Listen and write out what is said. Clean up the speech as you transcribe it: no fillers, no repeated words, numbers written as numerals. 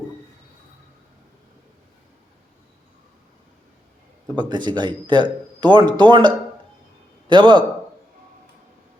ते बघ त्याची घाई, त्या तोंड तोंड ते बघ.